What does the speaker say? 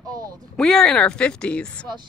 Old. We are in our 50s. Well,